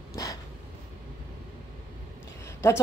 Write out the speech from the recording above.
That's